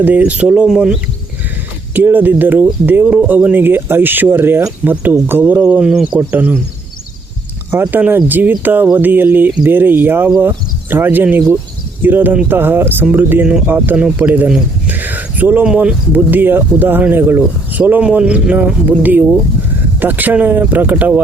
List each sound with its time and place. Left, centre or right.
0.0 s speech: right
1.9 s speech: right
4.8 s speech: right
5.3 s speech: right
7.7 s speech: right
13.9 s speech: right
14.8 s a sound: right
15.6 s speech: centre
16.1 s speech: right
17.7 s a sound: right
18.0 s speech: centre